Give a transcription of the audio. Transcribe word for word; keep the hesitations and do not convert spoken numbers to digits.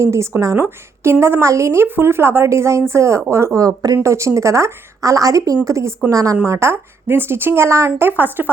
తీసుకున్నాను. కిందది మళ్ళీని full flower designs print వచ్చింది కదా, అలా అది పింక్ తీసుకున్నాను అనమాట. దీని స్టిచ్చింగ్ ఎలా అంటే ఫస్ట్.